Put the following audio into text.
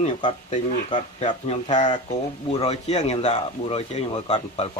ខ្ញុំគាត់ទិញគាត់ប្រាប់ខ្ញុំថាគោ400ជាងខ្ញុំថា400ជាងខ្ញុំឲ្យគាត់7000។